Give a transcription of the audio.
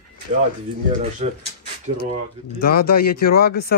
Ia, te vine așa, te roagă. Da, da, e te roagă să.